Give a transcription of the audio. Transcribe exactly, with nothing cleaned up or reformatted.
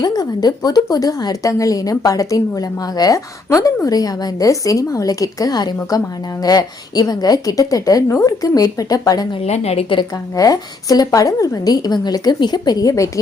இவங்க வந்து புது புது அர்த்தங்கள் எனும் படத்தின் மூலமாக முதன் முறையாக வந்து சினிமா உலகிற்கு அறிமுகமானாங்க. இவங்க கிட்டத்தட்ட நூறுக்கு மேற்பட்ட படங்கள்ல நடித்திருக்காங்க. சில படங்கள் வந்து இவங்களுக்கு மிகப்பெரிய வெற்றி.